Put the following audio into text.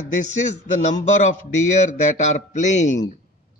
This is the number of deer that are playing.